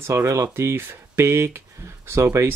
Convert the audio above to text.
Are relatively big, so basically.